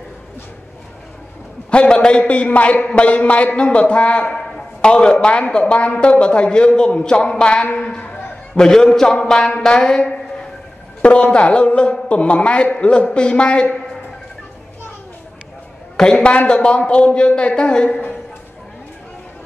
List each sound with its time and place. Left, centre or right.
1.7 s a man's voice: left
7.7 s a sound: left
9.6 s a woman's voice: centre
16.0 s a man's voice: centre